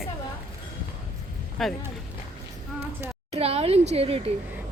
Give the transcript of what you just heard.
అది. ట్రావెలింగ్ చేరేటి.